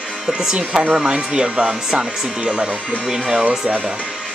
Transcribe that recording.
But the scene kind of reminds me of Sonic CD a little. The Green Hills, yeah, the